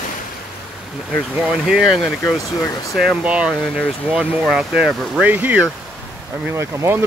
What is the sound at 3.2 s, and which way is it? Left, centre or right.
Speech, centre.